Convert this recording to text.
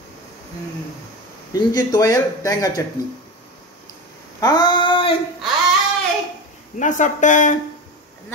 இஞ்சி துவையல், தேங்காய் சட்னி. ஹாய், என்ன சாப்பிட்டேன்?